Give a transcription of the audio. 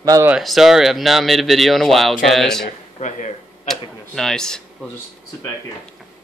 By the way, sorry I've not made a video in a while, guys. Charmander, right here. Epicness. Nice. We'll just sit back here.